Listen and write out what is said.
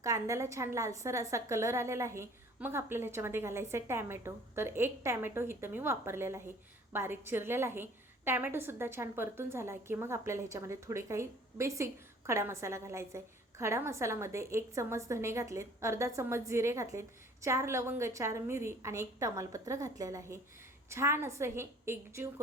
कांद्याला छान लालसर असा कलर आलेला आहे. मग आपल्याला ह्याच्यामध्ये घालायचं आहे टॅमॅटो. तर एक टॅमॅटो इथं मी वापरलेला आहे, बारीक चिरलेला आहे. टॅमॅटोसुद्धा छान परतून झाला की मग आपल्याला ह्याच्यामध्ये थोडे काही बेसिक खडा मसाला घालायचा आहे. खडा मसाल्यामध्ये 1 चम्मच धने घातलेत, अर्धा चम्मच जिरे घातलेत, 4 लवंग, 4 मिरी आणि 1 तमालपत्र घातलेलं आहे. छान असं हे एकजीव.